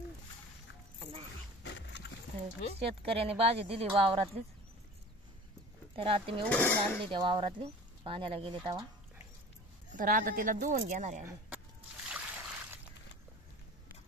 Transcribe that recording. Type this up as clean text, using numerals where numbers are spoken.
शेतकऱ्याने भाजी दिली वावरातलीच, तर आता मी उकरून आणली त्या वावरातली, पाण्याला गेले तेव्हा. तर आता तिला धुवून घेणार आहे आम्ही.